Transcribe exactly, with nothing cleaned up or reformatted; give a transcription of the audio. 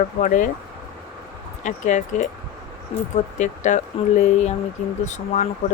তারপরে একে একে প্রত্যেকটা লেই আমি কিন্তু সমান করে।